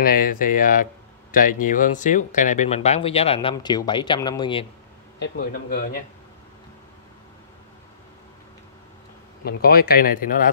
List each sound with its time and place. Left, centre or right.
0.0 s speech: left
5.2 s speech: left
9.4 s speech: left